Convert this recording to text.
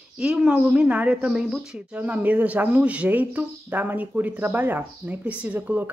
E uma luminária também embutida. Já na mesa, já no jeito da manicure trabalhar. Nem precisa colocar.